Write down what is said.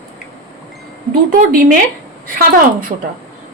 দুটো ডিমের সাদা অংশটা।